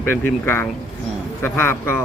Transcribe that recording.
เป็นพิมพ์กลาง สภาพก็